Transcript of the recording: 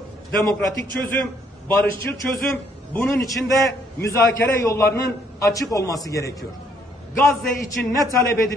Demokratik çözüm, barışçıl çözüm, bunun için de müzakere yollarının açık olması gerekiyor. Gazze için ne talep ediliyor?